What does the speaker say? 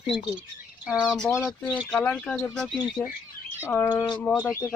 Finch है, बहुत अच्छे कलर का जेब्रा फिंच है और बहुत अच्छे।